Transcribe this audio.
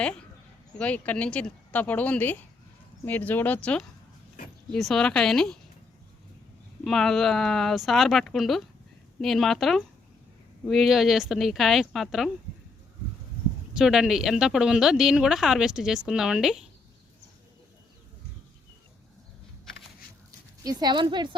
ఇగో ఇక్కడి నుంచి ఇంత పొడవు ఉంది, మీరు చూడొచ్చు. ఈ సొరకాయని మా సార్ పట్టుకుండు, నేను మాత్రం వీడియో చేస్తున్నా. ఈ కాయకు మాత్రం చూడండి ఎంత పొడవు ఉందో. దీన్ని కూడా హార్వెస్ట్ చేసుకుందామండి. ఈ 7 ఫీట్స్.